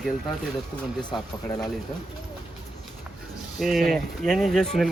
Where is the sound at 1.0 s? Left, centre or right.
Centre.